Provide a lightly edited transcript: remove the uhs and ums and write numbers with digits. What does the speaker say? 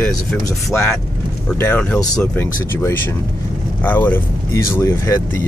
If it was a flat or downhill sloping situation, I would have easily have hit the